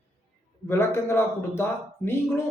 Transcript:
விளக்கங்களாக கொடுத்தா நீங்களும்.